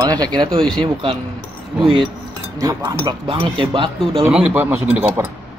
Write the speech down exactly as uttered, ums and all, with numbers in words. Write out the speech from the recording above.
Soalnya saya kira tuh isinya bukan duit. Ini apaan, berat banget kayak batu dalamnya. Emang dimasukin di koper?